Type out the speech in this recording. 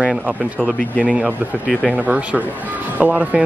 Ran up until the beginning of the 50th anniversary. A lot of fans